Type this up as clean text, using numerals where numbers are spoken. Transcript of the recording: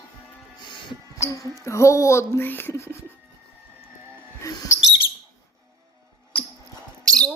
Голодний.